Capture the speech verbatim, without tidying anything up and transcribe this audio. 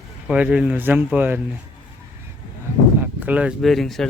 Four વ્હીલનું jumper ને આ clutch bearing.